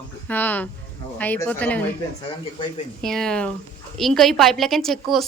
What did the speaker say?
అయిపోతూనే ఉంది. సగానికి ఎక్కువ అయిపోయింది. ఇంకా ఈ పైప్ లెక్క ఎక్కువ.